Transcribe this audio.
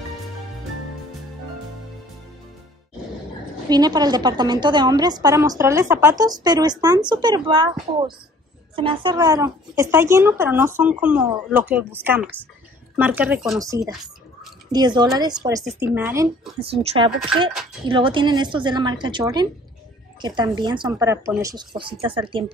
Vine para el departamento de hombres para mostrarles zapatos, pero están súper bajos. Se me hace raro. Está lleno, pero no son como lo que buscamos. Marcas reconocidas. 10 dólares por este Steve Madden. Es un travel kit. Y luego tienen estos de la marca Jordan, que también son para poner sus cositas al tiempo.